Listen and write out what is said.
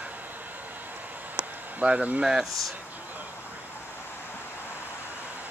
By the Mets.